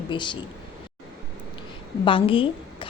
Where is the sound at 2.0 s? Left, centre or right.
Centre.